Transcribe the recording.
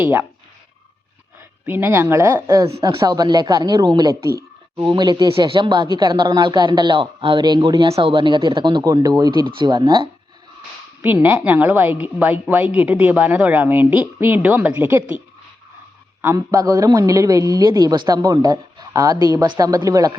ചെയ്യാം. പിന്നെ ഞങ്ങൾ സൗപർണികയിലേക്ക് ഇറങ്ങി റൂമിലെത്തി. റൂമിലെത്തിയ ശേഷം ബാക്കി കിടന്നുറങ്ങുന്ന ആൾക്കാരുണ്ടല്ലോ, അവരെയും കൂടി ഞാൻ സൗപർണിക തീർത്ഥമൊക്കെ ഒന്ന് കൊണ്ടുപോയി തിരിച്ച് വന്ന് പിന്നെ ഞങ്ങൾ വൈകിട്ട് ദീപാരാധന തൊഴാൻ വേണ്ടി വീണ്ടും അമ്പലത്തിലേക്ക് എത്തി. ഭഗവതിയുടെ മുന്നിലൊരു വലിയ ദീപസ്തംഭമുണ്ട്. ആ ദീപസ്തംഭത്തിൽ വിളക്ക്.